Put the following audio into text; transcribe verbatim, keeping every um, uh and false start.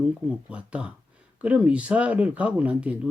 꿈을 꾸었다. 그럼 이사를 가고 난 뒤에.